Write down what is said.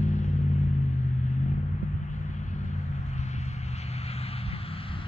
(no speech)